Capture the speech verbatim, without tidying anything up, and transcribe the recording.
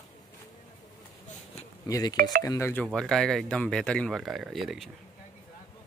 ये देखिए इसके अंदर जो वर्क आएगा एकदम बेहतरीन वर्क आएगा। ये देखिए।